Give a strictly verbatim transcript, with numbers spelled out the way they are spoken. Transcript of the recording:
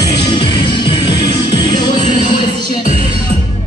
There was no question.